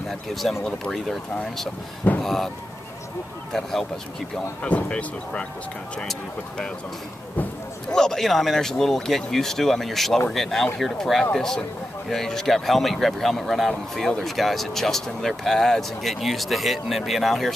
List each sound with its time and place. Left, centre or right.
0.3 s speech: centre
2.2 s speech: centre
4.6 s speech: centre
7.9 s speech: centre